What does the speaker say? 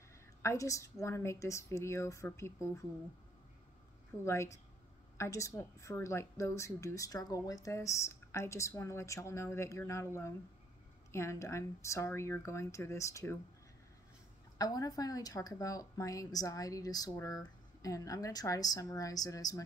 I just want to make this video for people who like, I just want, for like those who do struggle with this, I just want to let y'all know that you're not alone, and I'm sorry you're going through this too. I want to finally talk about my anxiety disorder, and I'm going to try to summarize it as much.